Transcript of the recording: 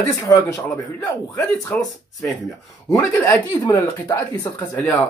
غادي يصلحوها لك ان شاء الله بحول الله وغادي تخلص 70%. هناك العديد من القطاعات اللي صدقت عليها.